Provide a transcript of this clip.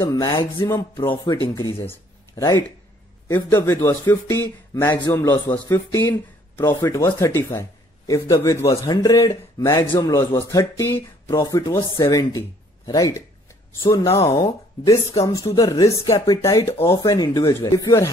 The maximum profit increases, right? If the width was 50, maximum loss was 15, profit was 35. If the width was 100, maximum loss was 30, profit was 70, right? So now this comes to the risk appetite of an individual. If you are